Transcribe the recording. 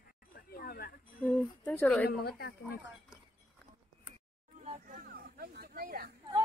ꯅꯪ ꯆꯠꯂꯣ꯫ ꯀꯩꯅꯣꯝꯃꯒ ꯇꯥꯛꯀꯦ꯫